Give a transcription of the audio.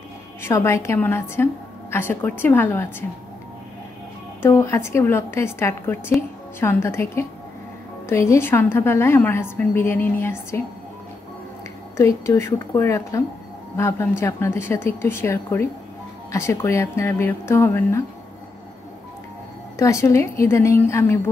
সবাই কেমন আছেন? আশা করছি ভালো আছেন। তো আজকে ব্লগটা স্টার্ট করছি সন্ধ্যা থেকে। তো এই যে সন্ধ্যাবেলায় আমার হাজব্যান্ড বিরিয়ানি নিয়ে আসছে, তো একটু শ্যুট করে রাখলাম, ভাবলাম যে আপনাদের সাথে একটু শেয়ার করি। আশা করি আপনারা বিরক্ত হবেন না। তো আসলে ইদানিং আমি